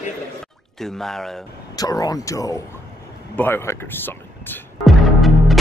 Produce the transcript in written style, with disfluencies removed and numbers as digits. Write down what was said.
Tomorrow. Toronto Biohacker Summit.